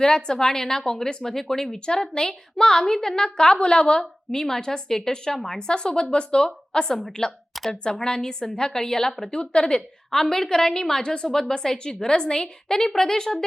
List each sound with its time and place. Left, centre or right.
0.0 s a woman's voice: centre
10.1 s a woman's voice: centre